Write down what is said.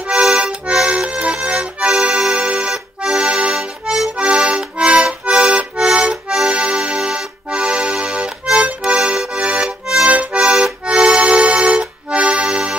(no speech)